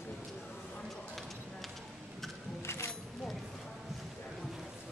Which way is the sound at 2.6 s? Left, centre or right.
Left.